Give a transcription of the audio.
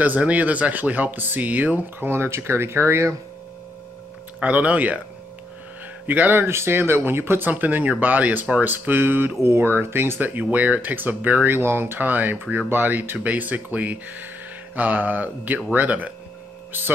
Does any of this actually help the CU, cholinergic urticaria? I don't know yet. You got to understand that when you put something in your body, as far as food or things that you wear, it takes a very long time for your body to basically get rid of it. So